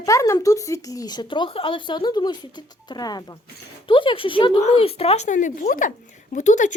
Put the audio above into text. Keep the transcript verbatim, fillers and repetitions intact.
Тепер нам тут світліше трохи, але все одно, думаю, світити треба. Тут, якщо що, думаю, страшно не буде, бо тут.